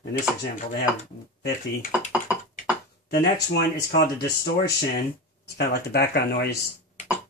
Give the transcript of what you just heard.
In this example, they have 50. The next one is called the distortion. It's kind of like the background noise.